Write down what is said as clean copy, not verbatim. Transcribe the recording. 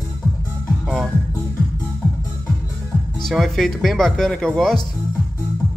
Ó. Esse é um efeito bem bacana que eu gosto.